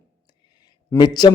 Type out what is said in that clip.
മിച്ചം.